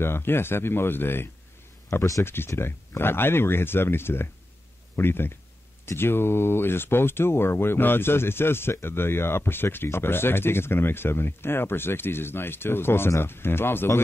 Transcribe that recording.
Yes, happy Mother's Day. Upper 60s today. I think we're going to hit 70s today. What do you think? Did you? Is it supposed to, or what? No, it says the upper 60s, but upper 60s? I think it's going to make 70. Yeah, upper 60s is nice too. That's close enough. Yeah. As long as the